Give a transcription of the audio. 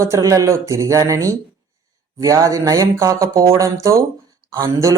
ఆసుపత్రులలో తిరిగానని, వ్యాధి నయం కాకపోవడంతో అందులో.